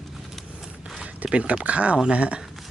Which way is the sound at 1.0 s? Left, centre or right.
Right.